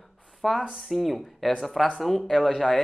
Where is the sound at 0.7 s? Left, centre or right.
Centre.